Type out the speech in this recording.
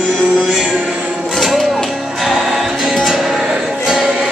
You.